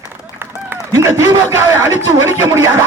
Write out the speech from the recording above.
இந்த திமுகவை அழிச்சு ஒழிக்க முடியாதா?